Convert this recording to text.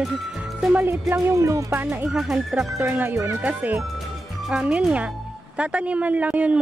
So maliit lang yung lupa na iha-hand tractor ngayon kasi yun nga, tataniman lang yun.